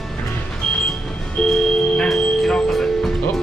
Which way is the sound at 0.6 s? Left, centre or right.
Centre.